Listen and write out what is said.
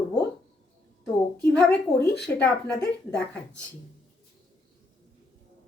তো কিভাবে করি সেটা আপনাদের দেখাচ্ছি।